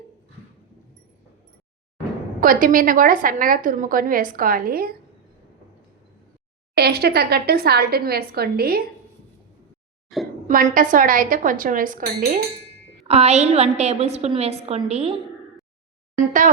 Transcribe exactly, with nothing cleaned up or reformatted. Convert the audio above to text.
కొత్తిమీర కూడా సన్నగా తురుముకొని వేసుకోవాలి. టేస్ట్ తగ్గట్టు సాల్ట్ని వేసుకోండి. వంట సోడా అయితే కొంచెం వేసుకోండి. Oil one table spoon వేసుకోండి. అంతా.